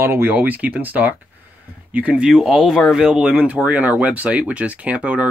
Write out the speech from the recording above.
Model we always keep in stock. You can view all of our available inventory on our website, which is